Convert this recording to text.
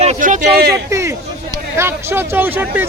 164, 164।